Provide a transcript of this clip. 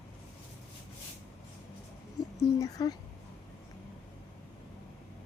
นี่นะคะ